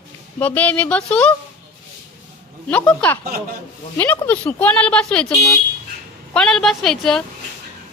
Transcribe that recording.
बबे, मी बसू नको का? मी नको बसू? कोणाला बसवायचं मग? कोणाला बसवायचं?